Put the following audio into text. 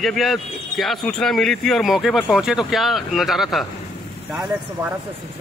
जब यह क्या सूचना मिली थी और मौके पर पहुंचे तो क्या नज़ारा था? डायल 112 से सूचना।